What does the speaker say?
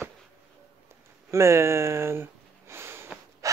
Man.